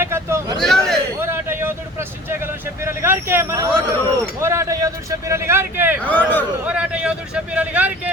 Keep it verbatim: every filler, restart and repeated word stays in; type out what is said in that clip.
నాయకత్వం. పోరాట యోధుడు ప్రశ్నించగలను షబ్బీర్ అలీ గారికి మన పోరాట యోధుడు షబ్బీర్ అలీ గారికి, పోరాట యోధుడు షబ్బీర్ అలీ గారికి.